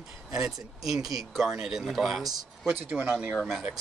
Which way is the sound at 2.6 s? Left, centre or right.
Centre.